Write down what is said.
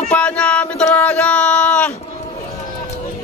Rupanya Mitra Olahraga.